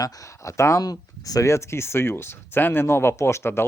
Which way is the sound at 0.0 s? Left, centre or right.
Left.